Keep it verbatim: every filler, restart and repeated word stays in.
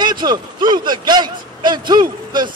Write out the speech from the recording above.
Enter through the gates into the